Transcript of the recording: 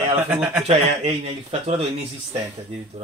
Cioè il fatturato è inesistente addirittura.